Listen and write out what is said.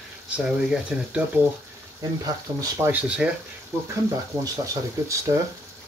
So we're getting a double impact on the spices here. We'll come back once that's had a good stir.